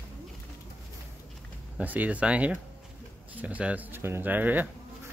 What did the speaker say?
You see the sign here? It says children's area.